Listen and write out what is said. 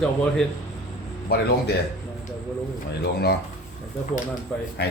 เจ้าบ่เฮ็ด บ่ได้ลงเตะ เจ้าบ่ลง บ่ได้ลงเนาะ แต่พวกนั้นไป ให้